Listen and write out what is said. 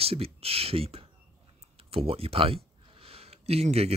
It's a bit cheap for what you pay. You can go get